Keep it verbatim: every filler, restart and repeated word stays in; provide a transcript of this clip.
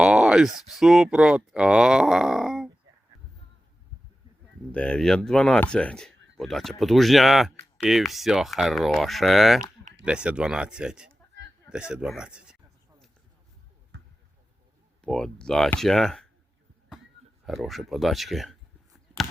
Ай, супрот. А. дев'ять дванадцять. Подача потужня. І все хороше. десять дванадцять. десять дванадцять. Подача. Хороші подачки.